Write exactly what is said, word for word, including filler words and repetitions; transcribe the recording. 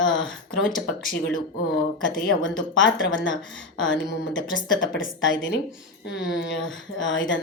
ಕ್ರೌಂಚ ಪಕ್ಷಿಗಳು ಕಥೆಯ ಒಂದು ಪಾತ್ರವನ್ನು ನಿಮ್ಮ ಮುಂದೆ ಪ್ರಸ್ತುತಪಡಿಸ್ತಾ ಇದ್ದೀನಿ. ಇದನ್ನು.